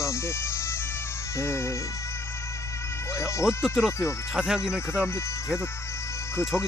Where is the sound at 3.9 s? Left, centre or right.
Left.